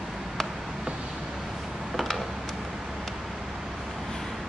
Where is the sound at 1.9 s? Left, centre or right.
Centre.